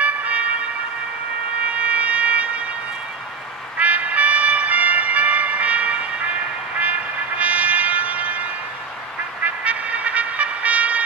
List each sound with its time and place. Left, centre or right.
0.0 s emergency vehicle: right
1.7 s siren: right
3.7 s music: right
6.8 s trumpet: right